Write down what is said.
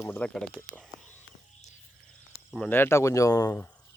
மட்டும் தான் கிடக்கு. நம்ம லேட்டாக கொஞ்சம்.